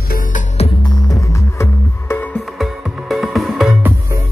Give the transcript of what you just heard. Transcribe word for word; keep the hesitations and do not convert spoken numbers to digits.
(no speech)